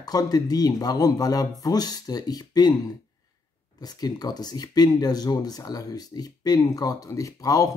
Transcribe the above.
Er konnte dienen. Warum? Weil er wusste, ich bin das Kind Gottes. Ich bin der Sohn des Allerhöchsten. Ich bin Gott und ich brauche